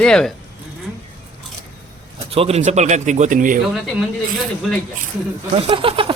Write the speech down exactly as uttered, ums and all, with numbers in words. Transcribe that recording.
હવે આ છોકરીને ચપ્પલ કાંઈકથી ગોતીને વી એવું નથી, મંદિરે ગયો ને ભૂલાઈ ગયા.